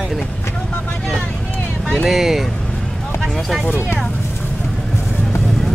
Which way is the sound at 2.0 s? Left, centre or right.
Centre.